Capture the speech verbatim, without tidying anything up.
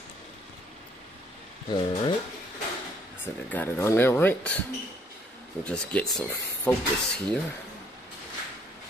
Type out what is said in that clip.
All right. I think I got it on there right. We'll just get some focus here.